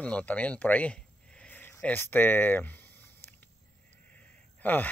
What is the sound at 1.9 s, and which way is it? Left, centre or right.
Speech, left.